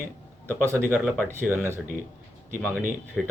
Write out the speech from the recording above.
तपास अधिकाऱ्याला पाठीशी घालण्यासाठी ती मागणी.